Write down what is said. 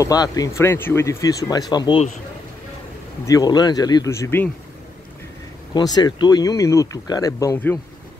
Lobato, em frente ao edifício mais famoso de Rolândia, ali do Gibim, consertou em um minuto. O cara é bom, viu?